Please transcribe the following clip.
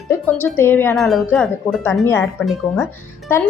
கொஞ்சம் தேவையான அளவுக்கு அது கூட தண்ணி ஆட் பண்ணிக்கோங்க. தண்ணி.